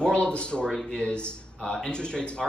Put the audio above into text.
Moral of the story is interest rates are